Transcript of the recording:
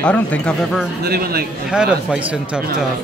I don't think I've ever had a bison tartare.